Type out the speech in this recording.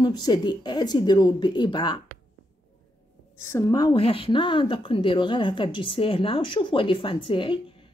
المبتدئات يديروا بإبرة سما، وها حنا دوك نديرو غير هكا تجي ساهله. وشوفوا les fans تاعي.